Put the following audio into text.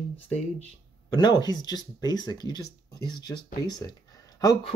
stage. But no, he's just basic. He's just basic. How cool.